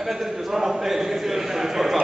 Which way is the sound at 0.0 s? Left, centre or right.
Centre.